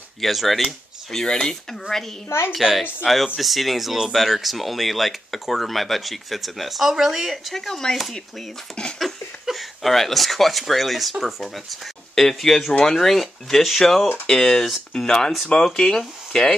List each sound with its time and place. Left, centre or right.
0.2 s speech: centre
1.2 s speech: centre
2.5 s speech: centre
7.5 s speech: centre
14.2 s speech: centre